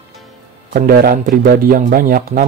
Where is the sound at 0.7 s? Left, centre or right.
Right.